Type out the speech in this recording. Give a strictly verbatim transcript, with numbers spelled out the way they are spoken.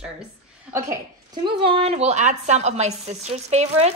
Okay, to move on, we'll add some of my sister's favorites.